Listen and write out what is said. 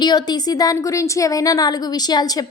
Video తీసి దాని గురించి ఏవైనా 4 విషయాలు.